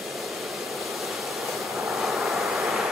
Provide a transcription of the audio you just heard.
(no speech)